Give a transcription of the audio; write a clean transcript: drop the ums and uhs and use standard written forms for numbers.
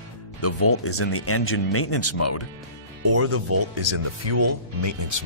The Volt is in the engine maintenance mode, or the Volt is in the fuel maintenance